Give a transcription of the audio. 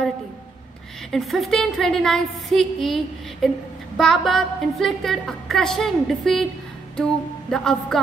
In 1529 CE, Babur inflicted a crushing defeat to the Afghans.